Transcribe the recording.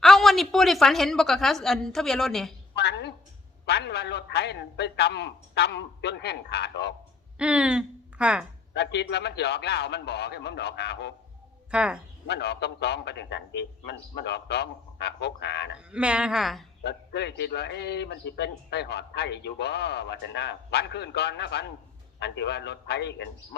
เอา งวดนี้ปู่ได้ฝันเห็นบ่กะคะ อันทะเบียนรถนี่ ฝันว่ารถไถนั่นไปตำ ตำจนแฮนด์ขาดออก ค่ะ ก็คิดว่ามันสิออกลาว มันบ่ออก มันออก 56 ค่ะ มันออก 22 ไปจังซั่นติ มันออก 2565 นะ แม่นค่ะ ก็เลยคิดว่า เอ๊ะ มันสิเป็นไปฮอดไทยอยู่บ่ ว่าซั่นนะ ฝันคืนก่อนนะ ฝันอันที่ว่ารถไถกันม